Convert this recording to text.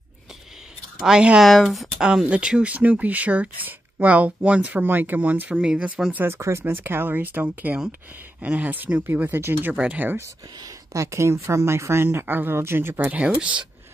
I have the two Snoopy shirts. Well, one's for Mike and one's for me. This one says Christmas calories don't count. And it has Snoopy with a gingerbread house. That came from my friend, Our Little Gingerbread House.